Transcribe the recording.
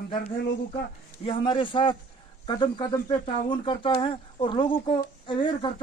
दर्द है लोगों का, ये हमारे साथ कदम कदम पे ताउन करता है और लोगों को अवेयर करता।